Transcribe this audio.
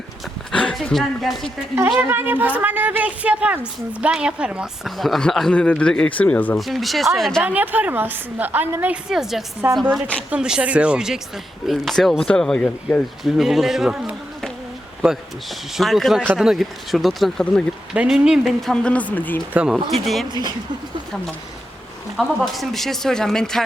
Gerçekten gerçekten ünlü Eğer ben yaparsam anneme bir eksi yapar mısınız? Ben yaparım aslında. Annene direkt eksi mi yazalım? Şimdi bir şey söyleyeceğim. Aynen, ben yaparım aslında. Anneme eksi yazacaksınız ama. Sen böyle çıktın dışarı Seo. üşüyeceksin. Seo bu tarafa gel. Gel birini buluruz şuradan. Birileri var mı? Bak şurada oturan Arkadaşlar. kadına git. Şurada oturan kadına git. Ben ünlüyüm, beni tanıdınız mı diyeyim. Tamam. Gideyim. Tamam. Ama bak şimdi bir şey söyleyeceğim. Beni